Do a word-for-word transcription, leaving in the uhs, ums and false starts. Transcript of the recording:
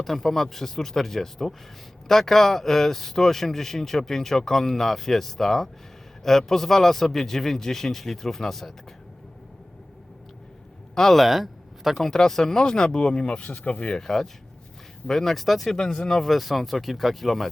Tempomat przy stu czterdziestu. Taka stuosiemdziesięciopięciokonna Fiesta pozwala sobie dziewięć dziesięć litrów na setkę. Ale w taką trasę można było mimo wszystko wyjechać, bo jednak stacje benzynowe są co kilka kilometrów.